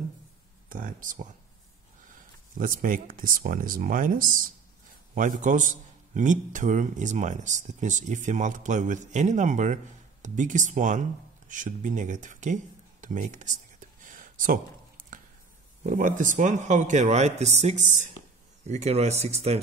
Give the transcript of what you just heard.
Times 1. Let's make this one is minus. Why? Because midterm is minus. That means if you multiply with any number, the biggest one should be negative, okay? To make this negative. So, what about this one? How we can write this 6? We can write 6 times